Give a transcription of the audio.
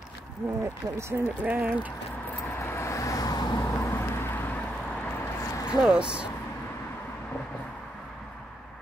Right, let me turn it round. Close.